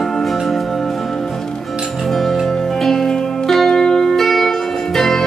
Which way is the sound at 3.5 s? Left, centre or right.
Centre.